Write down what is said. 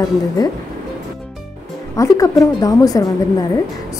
இருந்தது. அதுக்கப்புறம் தாமு சார் வந்திருந்தார்.